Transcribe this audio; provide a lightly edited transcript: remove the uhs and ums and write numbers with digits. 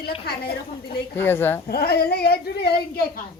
খায় না, এরকম দিলেই। ঠিক আছে। এই খায়।